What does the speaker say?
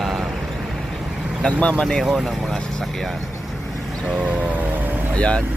Nagmamaneho ng mga sasakyan. So, ayan.